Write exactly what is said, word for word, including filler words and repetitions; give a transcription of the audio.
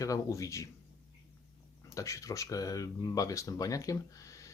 Tam uwidzi. Tak się troszkę bawię z tym baniakiem.